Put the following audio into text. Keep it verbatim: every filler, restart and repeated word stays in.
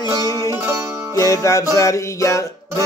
Και τα ψαριά.